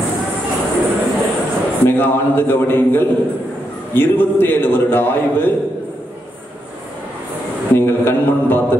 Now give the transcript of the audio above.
மிக ஆழ்ந்து கவனியுங்கள். 27 வருட ஆய்வு நீங்கள் கண்முன் பார்த்து.